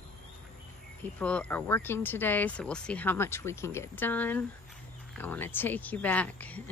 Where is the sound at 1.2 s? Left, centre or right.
Centre.